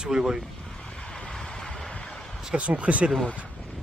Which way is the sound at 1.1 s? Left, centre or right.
Left.